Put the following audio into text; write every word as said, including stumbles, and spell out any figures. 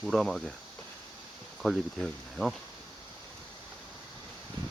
우람하게 건립이 되어 있네요.